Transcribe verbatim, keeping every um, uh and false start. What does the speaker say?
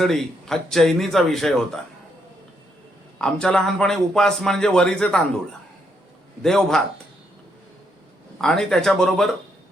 खिचडी हा चैनीचा विषय होता. आमच्या लहानपणी उपास म्हणजे वरीचे तांदूळ, देवभात आणि त्याच्याबरोबर.